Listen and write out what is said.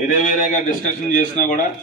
వేరే వేరేగా డిస్కషన్ చేసినా కూడా.